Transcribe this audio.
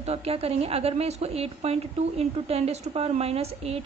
तो अब क्या करेंगे, अगर मैं इसको 8.2 into 10 raise to power -8।